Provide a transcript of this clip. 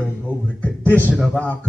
Over the condition of our